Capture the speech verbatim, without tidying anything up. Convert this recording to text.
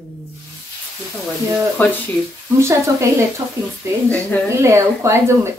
Yeah. Courtship. Mshatoka ile talking stage, Uh-huh. ile ya uko aje, ume.